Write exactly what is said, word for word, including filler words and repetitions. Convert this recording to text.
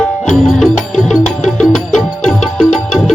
बारा बारा.